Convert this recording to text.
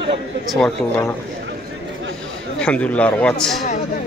تبارك الله، الحمد لله روات.